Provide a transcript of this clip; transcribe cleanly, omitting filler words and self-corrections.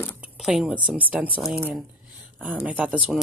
Playing with some stenciling, and I thought this one